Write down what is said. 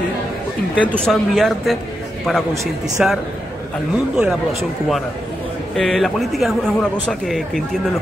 Intento usar mi arte para concientizar al mundo y a la población cubana. La política es una cosa que entienden los